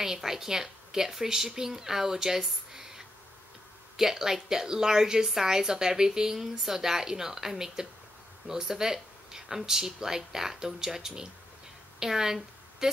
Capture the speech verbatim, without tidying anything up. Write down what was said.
If I can't get free shipping, I will just get like the largest size of everything so that, you know, I make the most of it. I'm cheap like that, don't judge me. And this